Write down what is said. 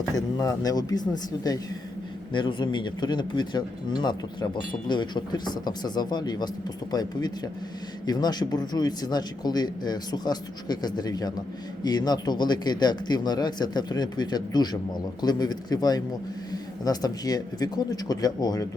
На необізнаність людей, нерозуміння. Вторинне повітря надто треба, особливо якщо тирса, там все завалює, і у вас не поступає повітря. І в нашій буржуйці, значить, коли суха стружка якась дерев'яна, і надто велика йде активна реакція, то вторинне повітря дуже мало. Коли ми відкриваємо, у нас там є віконечко для огляду.